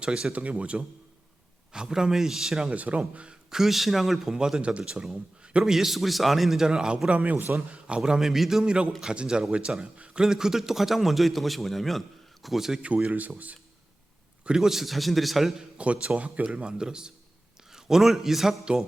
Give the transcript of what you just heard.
도착해서 했던 게 뭐죠? 아브라함의 신앙처럼 그 신앙을 본받은 자들처럼, 여러분 예수 그리스도 안에 있는 자는 아브라함의 후손, 아브라함의 믿음이라고 가진 자라고 했잖아요. 그런데 그들도 가장 먼저 있던 것이 뭐냐면 그곳에 교회를 세웠어요. 그리고 자신들이 살 거처 학교를 만들었어요. 오늘 이삭도